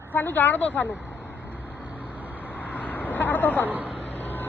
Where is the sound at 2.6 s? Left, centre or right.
Left.